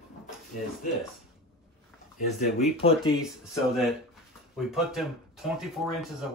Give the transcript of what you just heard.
Is this, is that we put these so that we put them 24 inches away.